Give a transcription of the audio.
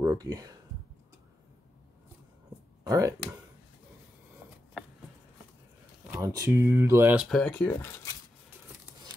Rookie. All right. On to the last pack here.